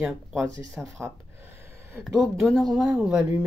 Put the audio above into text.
Bien croiser sa frappe. Donc Donnarumma, on va lui